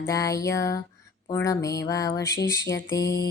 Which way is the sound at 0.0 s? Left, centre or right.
Centre.